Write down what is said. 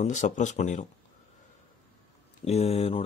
வந்து சப்ரஸ் பண்ணிடும். என்னோட.